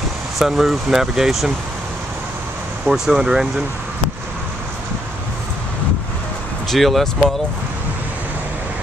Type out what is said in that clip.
Sunroof, navigation, 4-cylinder engine, GLS model.